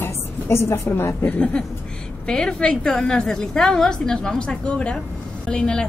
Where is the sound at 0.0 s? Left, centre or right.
Left.